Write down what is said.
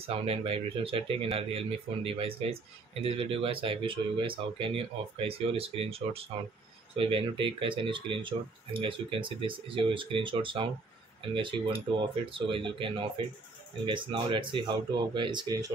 Sound and vibration setting in our Realme phone device guys. In this video guys, I will show you guys how can you off guys your screenshot sound. So when you take guys any screenshot, and guys you can see this is your screenshot sound, and guys you want to off it, so guys you can off it. And guys now let's see how to off guys screenshot.